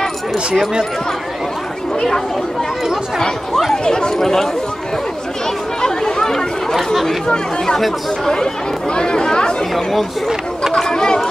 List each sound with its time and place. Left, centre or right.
3.2 s speech: centre
4.2 s speech: centre
5.8 s chatter: left
8.9 s speech: left
9.8 s speech: centre
10.9 s speech: left